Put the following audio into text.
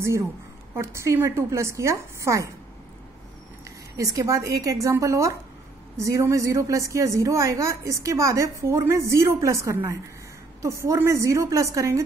0 और 3 में 2 प्लस किया 5। इसके बाद एक एग्जाम्पल और, 0 में 0 प्लस किया 0 आएगा। इसके बाद है 4 में 0 प्लस करना है, तो 4 में 0 प्लस करेंगे।